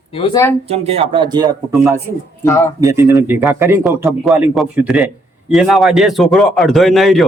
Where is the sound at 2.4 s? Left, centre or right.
Centre.